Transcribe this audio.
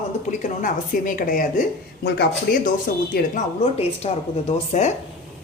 வந்து புளிக்கணும்னு அவசியமே கிடையாது. உங்களுக்கு அப்படியே தோசை ஊற்றி எடுக்கலாம். அவ்வளோ டேஸ்ட்டாக இருக்கும் இந்த தோசை.